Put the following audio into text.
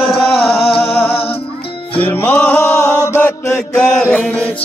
फिर मोहब्बत करन।